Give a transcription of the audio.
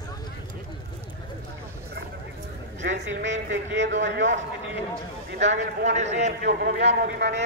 Gentilmente chiedo agli ospiti di dare il buon esempio, proviamo a rimanere.